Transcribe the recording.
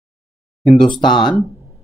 Hindustan.